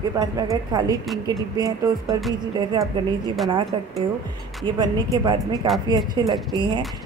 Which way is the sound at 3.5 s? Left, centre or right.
Right.